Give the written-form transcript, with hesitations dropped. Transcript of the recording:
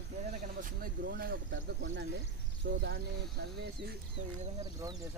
ఏదైతే కనిపిస్తుందో గ్రౌండ్ అనేది ఒక పెద్ద కొండ అండి. సో దాన్ని తవ్వేసి సో ఈ విధంగా గ్రౌండ్ చేశారు.